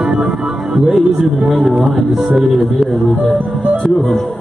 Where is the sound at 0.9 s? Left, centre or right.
Centre.